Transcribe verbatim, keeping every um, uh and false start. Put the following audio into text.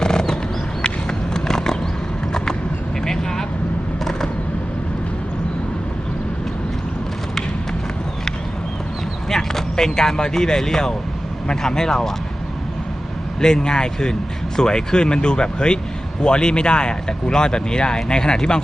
เห็นไหมครับ เนี่ยเป็นการ body varial มันทำให้เราอะ เล่นง่ายขึ้น สวยขึ้นมันดูแบบเฮ้ยกู ollie ไม่ได้อะแต่กูรอดแบบนี้ได้ ในขณะที่บาง